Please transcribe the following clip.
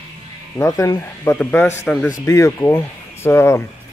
Nothing but the best on this vehicle. It's a